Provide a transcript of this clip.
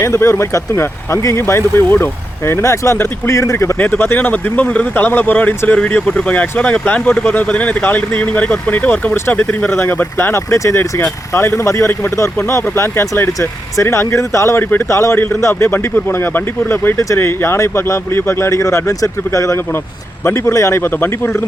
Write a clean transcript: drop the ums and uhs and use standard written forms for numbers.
பயந்து போய் ஒரு மாதிரி கத்துங்க, அங்கேயும் இங்கேயும் பயந்து போய் ஓடும். என்னன்னா ஆக்சுவலாக அந்த இடத்துக்கு புலி இருந்திருக்கு. நேற்று பார்த்தீங்கன்னா நம்ம திம்பம்ல இருந்து தலைமலை போகிறோம் அப்படின்னு சொல்லி ஒரு வீடியோ போட்டிருப்பாங்க. ஆக்சுவலாக நாங்கள் பிளான் போட்டு போகிறது பார்த்தீங்கன்னா நேற்று காலையிலிருந்து ஈவினிங் வரைக்கும் ஒர்க் பண்ணிட்டு ஒர்க் முடிச்சுட்டு அப்படியே திரும்பி வர்றாங்க. பட் பிளான் அப்படியே சேஞ்ச் ஆயிடுச்சுங்க. காலையிலிருந்து மதியம் வரைக்கும் மட்டும் தான் ஒர்க் பண்ணோம். அப்புறம் பிளான் கேன்சல் ஆயிடுச்சு. சரி, நான் அங்கிருந்து தாளவாடி போயிட்டு தாளவாடியிலிருந்து அப்படியே பண்டிப்பூர் போனாங்க. பண்டிப்பூரில் போயிட்டு சரி யானை பார்க்கலாம் புலியை பார்க்கலாம் அப்படிங்கிற ஒரு அட்வென்ச்சர் ட்ரிப்புக்காக தாங்க போனோம். பண்டிப்பூரில் யானை பார்த்தோம். பண்டிப்பூர்லேருந்து